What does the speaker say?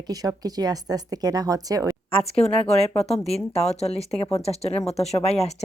সব কিছুই আস্তে আস্তে কেনা হচ্ছে। আজকে ওনার ঘরের প্রথম দিন, তাও 40 থেকে 50 জনের মতো সবাই আসছে।